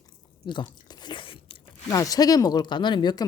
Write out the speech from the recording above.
이거. 나 3개 먹을까? 너네 몇 개?